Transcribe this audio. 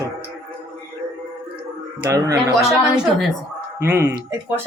দারুণ রান্না। কষা মাংস। হয়েছে। হুম। এই কষা।